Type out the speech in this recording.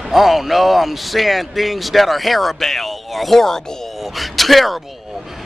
I don't know, I'm saying things that are horrible or horrible, terrible.